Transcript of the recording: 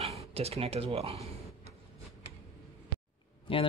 disconnect as well. And